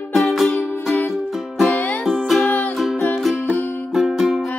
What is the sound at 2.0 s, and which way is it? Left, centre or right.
Music, centre.